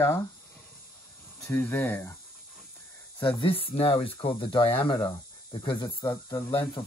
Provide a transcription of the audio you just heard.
to there. So this now is called the diameter because it's the length of